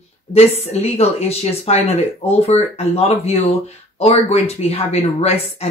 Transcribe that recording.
This legal issue is finally over. A lot of you are going to be having rest.